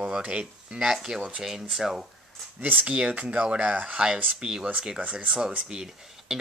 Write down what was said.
Will rotate, and that gear will change, so this gear can go at a higher speed, while this gear goes at a slower speed.